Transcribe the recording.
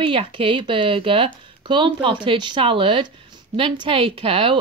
Teriyaki burger, corn pottage salad, mentaiko,